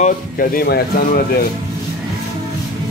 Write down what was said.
קדימה, יצאנו לדרך.